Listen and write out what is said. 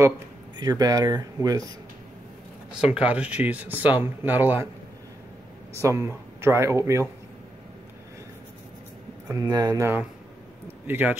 Up your batter with some cottage cheese, some, not a lot, some dry oatmeal, and then you got